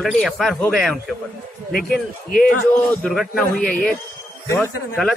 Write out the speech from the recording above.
Already FIR हो गया है उनके ऊपर, लेकिन ये जो दुर्घटना हुई है ये बहुत गलत।